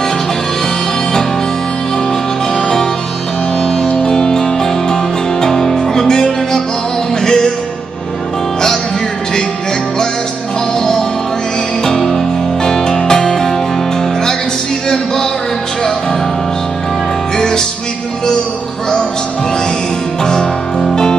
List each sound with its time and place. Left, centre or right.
2.5 s music: left
3.8 s music: left
4.1 s music: left
10.8 s music: centre
17.4 s music: left
20.2 s music: left